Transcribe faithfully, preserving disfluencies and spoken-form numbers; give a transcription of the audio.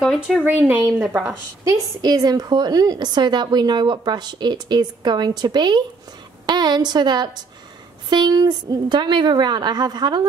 Going to rename the brush. This is important so that we know what brush it is going to be and so that things don't move around. I have had a